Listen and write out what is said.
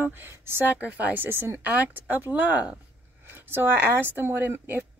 Sacrifice. It's an act of love. So I asked them if